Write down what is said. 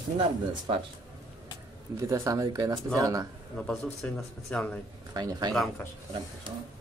Fernandes, patrz. Dwie te same, tylko jedna specjalna. No, na bazówce i na specjalnej. Fajnie, fajnie. Bramkarz. Bramkarz, no.